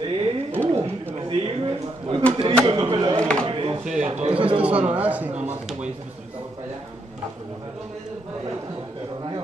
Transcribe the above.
Sí, güey. Te digo, no me lo vas a creer. Sí, Eso es tesoro, ¿verdad? Sí. Nada más este güey es 3-3.